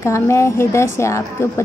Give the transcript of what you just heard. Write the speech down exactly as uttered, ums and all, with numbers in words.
का मैं हृदय से आपके ऊपर।